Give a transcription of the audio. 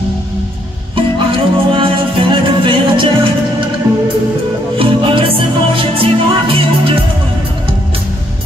I don't know why I feel like I failed ya. All these emotions you know I can't do.